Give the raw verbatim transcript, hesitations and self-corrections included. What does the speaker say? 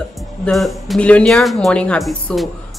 The Millionaire Morning Habit. So.